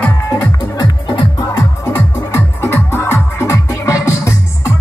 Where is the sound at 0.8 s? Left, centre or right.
Left.